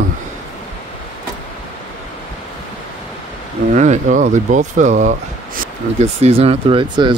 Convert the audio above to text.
All right, oh, they both fell out. I guess these aren't the right size